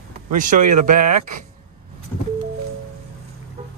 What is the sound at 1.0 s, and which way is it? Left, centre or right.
Speech, right.